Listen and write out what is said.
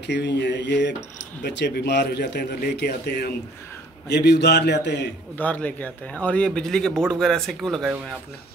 रखी हुई हैं। ये बच्चे बीमार हो जाते हैं तो लेके आते हैं हम, ये भी उधार ले आते हैं। उधार लेके आते हैं। और ये बिजली के बोर्ड वगैरह ऐसे क्यों लगाए हुए हैं आपने?